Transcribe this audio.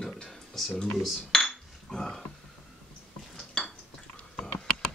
Saludos.